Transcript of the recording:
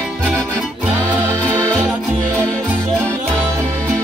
La culpa la tiene el celular.